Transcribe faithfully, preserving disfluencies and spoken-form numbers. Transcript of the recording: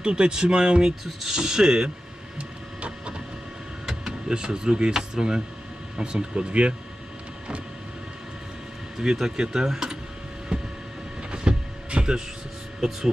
Tutaj trzymają mi trzy. Jeszcze z drugiej strony tam są tylko dwie. Dwie takie te. I też odsłuch.